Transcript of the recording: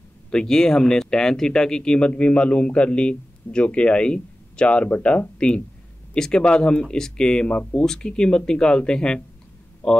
तो ये हमने tan theta की कीमत भी मालूम कर ली जो कि आई 4/3। इसके बाद हम इसके माकूस की कीमत निकालते हैं और।